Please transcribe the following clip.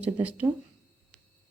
ಚಮಚದಷ್ಟು.